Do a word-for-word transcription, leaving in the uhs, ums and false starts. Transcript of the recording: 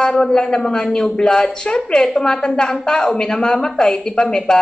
Lang ng mga new blood. Siyempre, tumatanda ang tao, may namamatay, di ba? May